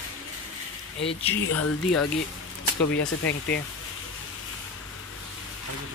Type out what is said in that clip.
ए जी हल्दी आ गई, इसको भी ऐसे फेंकते हैं।